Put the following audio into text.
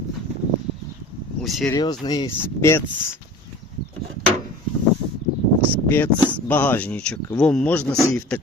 У серйозний спецбагажничок. Вон можна собі втикати.